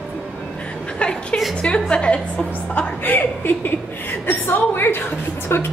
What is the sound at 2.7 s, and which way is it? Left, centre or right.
A woman's voice, left.